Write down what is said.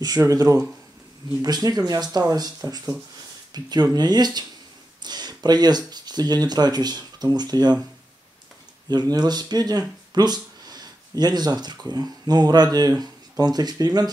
Еще ведро брусники у меня осталось, так что питье у меня есть. Проезд я не трачусь, потому что я езжу на велосипеде. Плюс я не завтракаю. Ну, ради полноты эксперимента.